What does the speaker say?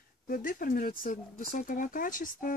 Плоды формируются высокого качества.